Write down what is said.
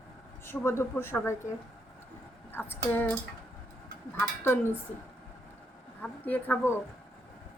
শুভ দুপুর সবাইকে। আজকে ভাত তো নিছি, ভাত দিয়ে খাবো।